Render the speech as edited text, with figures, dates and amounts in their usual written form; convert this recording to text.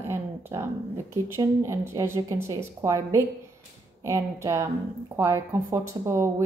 And the kitchen, and as you can see, it's quite big and quite comfortable.